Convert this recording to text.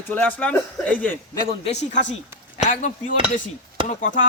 চলে আসলাম, এই যে দেখুন দেশি খাসি, একদম পিওর দেশি, কোনো কথা।